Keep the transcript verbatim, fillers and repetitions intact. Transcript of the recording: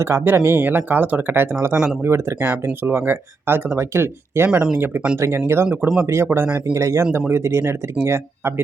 அதுக்கு அபிராமி, எல்லாம் காலத்தோட கட்டாயத்தினால தான் நான் அந்த முடிவு எடுத்திருக்கேன் அப்படின்னு சொல்லுவாங்க. அதுக்கு அந்த வக்கீல், ஏன் மேடம் நீங்கள் இப்படி பண்ணுறீங்க? நீங்கள் தான் அந்த குடும்பம் பிரியக்கூடாதுன்னு நினைப்பீங்களே, ஏன் இந்த முடிவு திடீர்னு எடுத்திருக்கீங்க அப்படி.